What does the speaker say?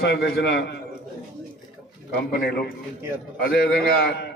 తెచ్చిన కంపెనీలు, అదేవిధంగా.